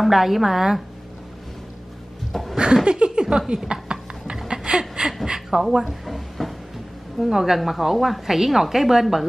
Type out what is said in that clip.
Ông đài vậy mà. Khổ quá. Muốn ngồi gần mà khổ quá. Khỉ ngồi kế bên bự.